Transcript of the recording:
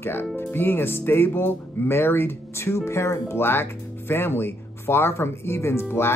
At. Being a stable, married, two-parent black family far from Evan's black.